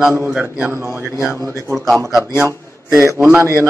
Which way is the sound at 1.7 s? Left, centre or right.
Centre.